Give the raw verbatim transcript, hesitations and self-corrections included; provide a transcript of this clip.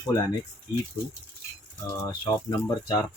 Full Annex E two shop number चार.